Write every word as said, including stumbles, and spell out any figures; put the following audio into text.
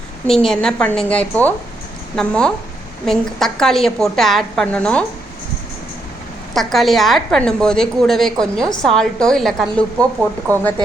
நீங்கள் என்ன பண்ணுங்கள், இப்போது நம்ம வெங் தக்காளியை போட்டு ஆட் பண்ணணும். தக்காளியை ஆட் பண்ணும்போது கூடவே கொஞ்சம் சால்ட்டோ இல்லை கல்லுப்போ போட்டுக்கோங்க.